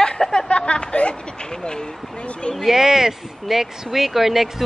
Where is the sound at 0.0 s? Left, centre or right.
Left.